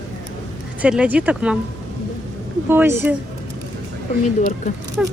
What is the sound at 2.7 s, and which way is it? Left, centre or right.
Speech, centre.